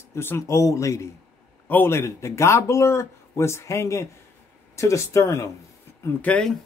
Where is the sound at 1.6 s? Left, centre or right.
Left.